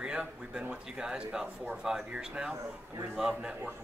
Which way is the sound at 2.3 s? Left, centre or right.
Centre.